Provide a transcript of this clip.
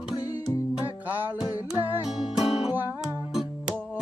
ปลี แม่ค้าเลยแหลงขึ้นว่า พอ